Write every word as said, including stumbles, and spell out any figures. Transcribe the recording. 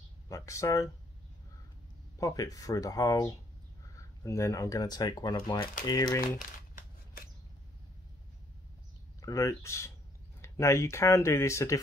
Like so. Pop it through the hole, and then I'm gonna take one of my earring loops. Now you can do this a different